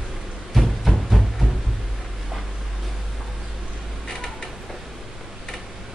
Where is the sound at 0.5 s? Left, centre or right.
Centre.